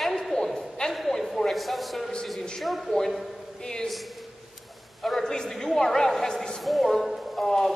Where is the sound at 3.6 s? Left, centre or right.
Centre.